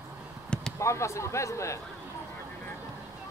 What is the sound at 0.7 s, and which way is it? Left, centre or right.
Speech, left.